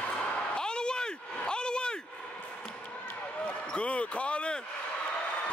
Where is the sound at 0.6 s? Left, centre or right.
Centre.